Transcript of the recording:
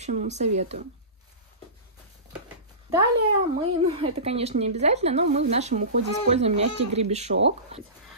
Общем, советую. Далее мы, ну, это, конечно, не обязательно, но мы в нашем уходе используем мягкий гребешок.